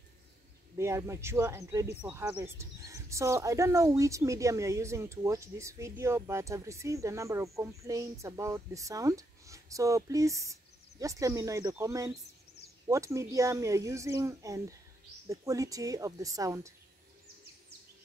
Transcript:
They are mature and ready for harvest. So I don't know which medium you're using to watch this video, but I've received a number of complaints about the sound. So please just let me know in the comments what medium you're using and the quality of the sound.